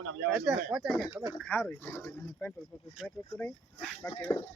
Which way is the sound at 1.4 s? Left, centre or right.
Centre.